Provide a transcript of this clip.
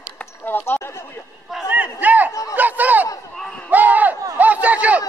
يا سلام.